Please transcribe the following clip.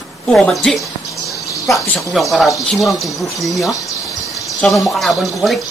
Oh, Madji. Practice aku yang karate. Simurang ku Bruce Lee ini, ha? Sana makalaban ku balik.